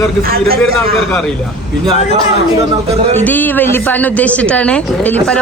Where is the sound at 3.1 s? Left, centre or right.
Centre.